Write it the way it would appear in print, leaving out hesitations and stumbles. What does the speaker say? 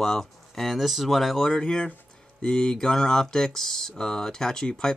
Wow. And this is what I ordered here. The Gunnar Optiks Tachi Pipe.